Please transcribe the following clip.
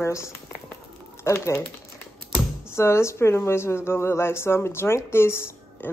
Okay. So that's pretty much what it's gonna look like. So I'm gonna drink this and